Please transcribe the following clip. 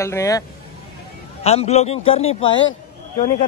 चल रहे हैं। हम ब्लॉगिंग कर नहीं पाए, क्यों नहीं कर?